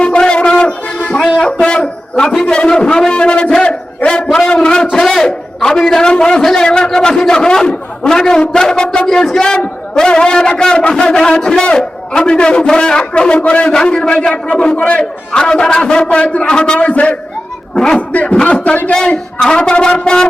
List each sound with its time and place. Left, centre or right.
0.0 s a sound: left
0.9 s music: left
1.4 s a man's voice: left
4.3 s a sound: centre
4.9 s a man's voice: centre; by 18.9 s left
18.9 s a man's voice: centre